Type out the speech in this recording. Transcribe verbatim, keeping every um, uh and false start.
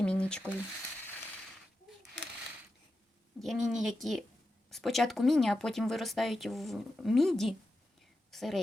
Мінічкою. Є міні, які спочатку міні, а потім виростають в міді всередині.